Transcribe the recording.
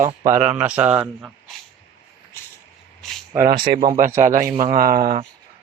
Parang nasa ano, parang sa ibang bansa lang yung mga.